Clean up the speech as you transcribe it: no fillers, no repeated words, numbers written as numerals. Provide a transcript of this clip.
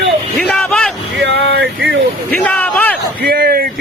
Zindabad. Zindabad.